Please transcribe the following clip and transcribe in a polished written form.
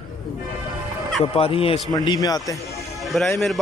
व्यापारी हैं, इस मंडी में आते हैं। बराए मेहरबानी।